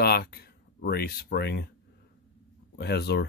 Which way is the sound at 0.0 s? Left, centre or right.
Left.